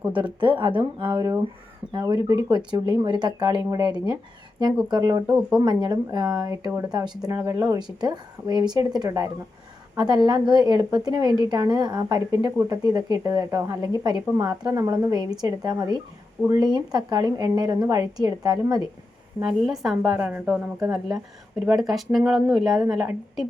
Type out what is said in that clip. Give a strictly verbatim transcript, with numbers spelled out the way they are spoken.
കുതിർത്ത് അതും ആ ഒരു ഒരു പിടി കൊച്ചുള്ളിയും ഒരു തക്കാളിയും കൂടെ അരിഞ്ഞ് ഞാൻ കുക്കറിലോട്ട് ഉപ്പും മഞ്ഞളും ഇട്ട് കൊടുത്ത് ആവശ്യത്തിനുള്ള വെള്ളം ഒഴിച്ചിട്ട് വേവിച്ചെടുത്തിട്ടുണ്ടായിരുന്നു. അതല്ലാതെ എളുപ്പത്തിന് വേണ്ടിയിട്ടാണ് പരിപ്പിന്റെ കൂട്ടത്തിൽ ഇതൊക്കെ ഇട്ടത് കേട്ടോ. അല്ലെങ്കിൽ പരിപ്പ് മാത്രം നമ്മളൊന്ന് വേവിച്ചെടുത്താൽ മതി. ഉള്ളിയും തക്കാളിയും എണ്ണയിലൊന്ന് വഴറ്റിയെടുത്താലും മതി. നല്ല സാമ്പാറാണ് കേട്ടോ. നമുക്ക് നല്ല ഒരുപാട് കഷ്ണങ്ങളൊന്നും ഇല്ലാതെ നല്ല അടിപൊളി.